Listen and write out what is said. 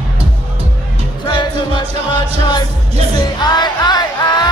Try too much of my choice. You say I.